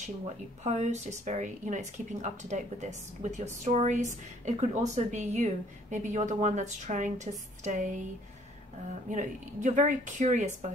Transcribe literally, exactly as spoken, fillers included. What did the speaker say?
What you post. It's very, you know, it's keeping up to date with this, with your stories. It could also be you. Maybe you're the one that's trying to stay, uh, you know, you're very curious, both.